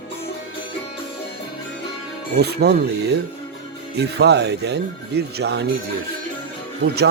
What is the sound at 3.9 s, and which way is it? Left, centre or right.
Speech, right.